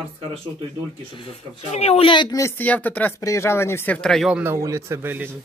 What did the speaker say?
Хорошо той дольки, щоб заскавчало. Они гуляют вместе. Я в тот раз приезжал, они все втроем на улице были.